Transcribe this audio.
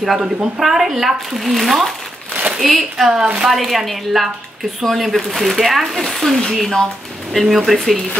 Di comprare lattughino e valerianella, che sono le mie preferite, anche il songino è il mio preferito.